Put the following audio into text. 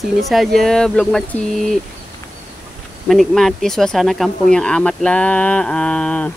Sini saja vlog makcik. Menikmati suasana kampung yang amatlah.